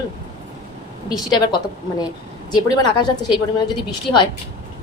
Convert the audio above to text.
বৃষ্টিটা এবার কত, মানে যে পরিমাণ আকাশ যাচ্ছে সেই পরিমাণে যদি বৃষ্টি হয়।